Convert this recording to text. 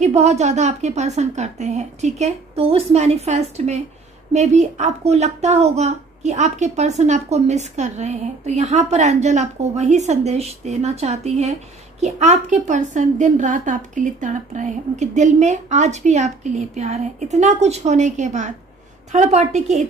बहुत ज़्यादा आपके पर्सन करते हैं, ठीक है। तो उस मैनिफेस्ट में भी आपको लगता होगा कि आपके पर्सन आपको मिस कर रहे हैं। तो यहाँ पर एंजल आपको वही संदेश देना चाहती है कि आपके पर्सन दिन रात आपके लिए तड़प रहे हैं, उनके दिल में आज भी आपके लिए प्यार है। इतना कुछ होने के बाद, थर्ड पार्टी के।